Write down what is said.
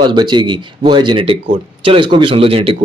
पास बचेगी वो है जेनेटिक कोड। चलो इसको भी सुन लो, जेनेटिक कोड।